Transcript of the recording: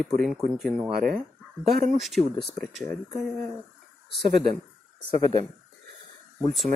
Clipuri în continuare, dar nu știu despre ce, adică să vedem, să vedem. Mulțumesc.